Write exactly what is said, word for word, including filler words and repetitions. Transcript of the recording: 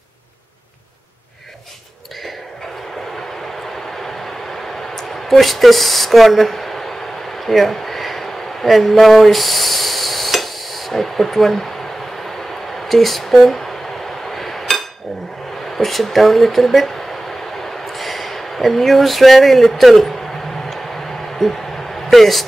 Push this corner here, and now is I put one teaspoon and push it down a little bit, and use very little paste.